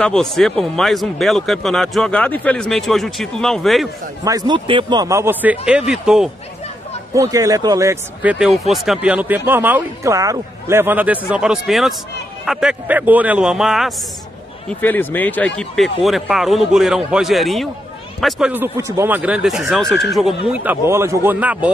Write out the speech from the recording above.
A você por mais um belo campeonato jogado. Infelizmente hoje o título não veio, mas no tempo normal você evitou com que a Eletrolex PTU fosse campeã no tempo normal e, claro, levando a decisão para os pênaltis. Até que pegou, né, Luan? Mas, infelizmente, a equipe pecou, né? Parou no goleirão Rogerinho. Mas coisas do futebol, uma grande decisão. Seu time jogou muita bola, jogou na bola.